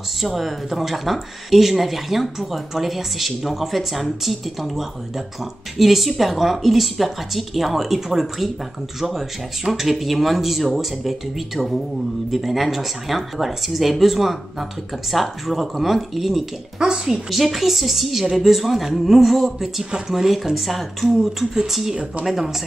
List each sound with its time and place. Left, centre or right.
0.2 s speech: centre
9.7 s speech: centre
16.8 s speech: centre
17.3 s speech: centre
19.4 s speech: centre